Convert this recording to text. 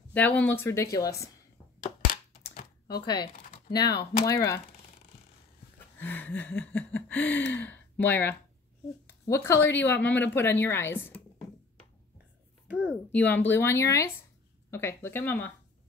That one looks ridiculous. Okay, now, Moira. Moira, what color do you want Mama to put on your eyes? Blue. You want blue on your eyes? Okay, look at Mama.